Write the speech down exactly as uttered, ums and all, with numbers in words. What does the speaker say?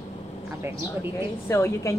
อ่ะแบ่งให้พอดี Okay, so you can.